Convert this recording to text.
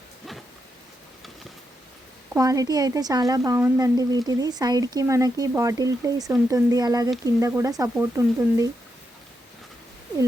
Quality అయితే చాలా బాగుందండి వీటిది. సైడ్కి మనకి బాటిల్ ప్లేస్ ఉంటుంది, అలాగే కింద కూడా సపోర్ట్ ఉంటుంది.